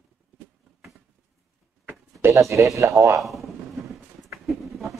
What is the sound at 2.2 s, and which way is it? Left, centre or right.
Speech, right.